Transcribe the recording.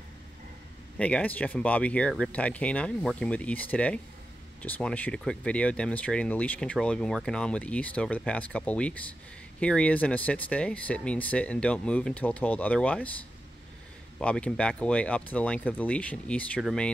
Hey guys, Jeff and Bobby here at Riptide K9, working with East today. Just want to shoot a quick video demonstrating the leash control we've been working on with East over the past couple weeks. Here he is in a sit stay. Sit means sit and don't move until told otherwise. Bobby can back away up to the length of the leash, and East should remain